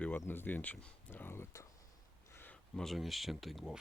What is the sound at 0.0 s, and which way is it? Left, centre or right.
Speech, centre.